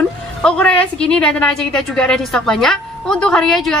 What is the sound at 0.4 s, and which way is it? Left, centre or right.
A woman's voice, centre.